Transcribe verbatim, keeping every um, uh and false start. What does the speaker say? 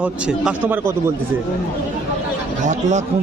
হচ্ছে। কাস্টমার কত বলতেছে? এক লাখ।